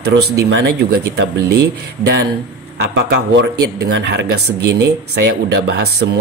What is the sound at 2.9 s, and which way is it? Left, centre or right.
Speech, right.